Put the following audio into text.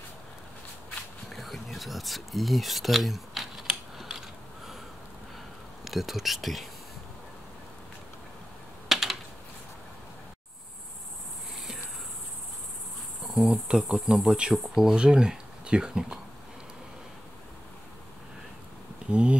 Механизация. И вставим вот этот вот штырь. Вот так вот на бочок положили технику. И